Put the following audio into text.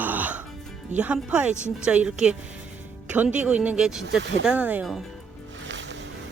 이 한파에 진짜 이렇게 견디고 있는 게 진짜 대단하네요.